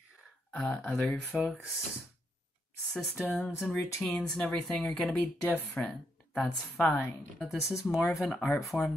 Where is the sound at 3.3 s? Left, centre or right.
Centre.